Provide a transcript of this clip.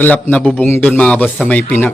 Lap na bubong dun mga boss sa may pinaka.